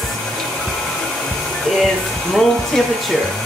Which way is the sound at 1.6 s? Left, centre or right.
Centre.